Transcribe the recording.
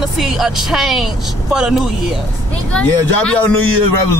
To see a change for the New Year's. Yeah, drop your New Year's resolution.